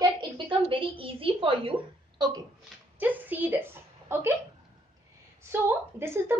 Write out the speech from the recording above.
That it become very easy for you. Okay, just see this. Okay, so this is the